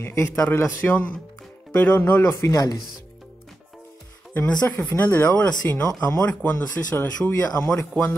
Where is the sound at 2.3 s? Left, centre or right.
Left.